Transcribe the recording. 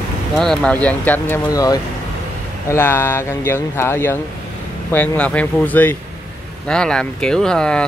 Đó là màu vàng chanh nha mọi người. Đây là cần dựng thợ dựng, phen là phen Fuji. Nó làm kiểu.